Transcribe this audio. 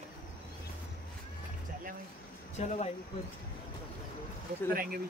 चलो भाई, ऊपर. रहेंगे भी.